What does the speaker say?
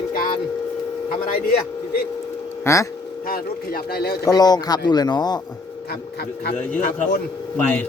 การทำอะไรดีอะพี่ติ๊ ฮะ ถ้ารถขยับได้แล้วจะ ก็ลองขับดูเลยเนาะ ขับขับขับ เหลือเยอะครับ ขับวน ไฟ